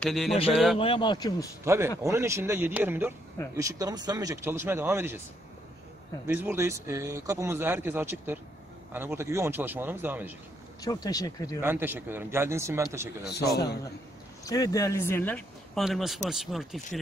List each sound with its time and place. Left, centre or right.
0.0 s speech: centre
0.7 s a man's voice: left
1.6 s speech: centre
6.2 s speech: centre
10.8 s speech: centre
11.6 s speech: centre
13.5 s a man's voice: left
14.4 s speech: centre